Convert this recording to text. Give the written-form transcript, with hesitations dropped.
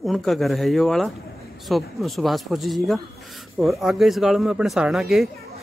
उनका घर है ये वाला सुभाष फौजी जी का। और आगे इस गांव में अपने सारणा के।